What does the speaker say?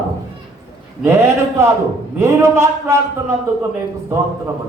నేను కాదు, మీరు మాట్లాడుతున్నందుకు మీకు స్తోత్రములు.